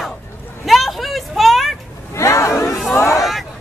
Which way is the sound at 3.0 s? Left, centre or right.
Left.